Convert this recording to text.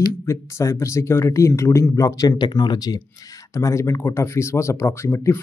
With cybersecurity, including blockchain technology. The management quota fees was approximately